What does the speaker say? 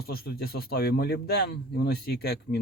Що тут є в составі молібден, і воно стійке к.